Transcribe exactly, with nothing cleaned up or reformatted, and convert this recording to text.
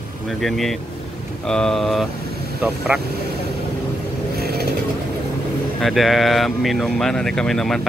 Kemudian ini uh, toprak. Ada minuman, aneka minuman.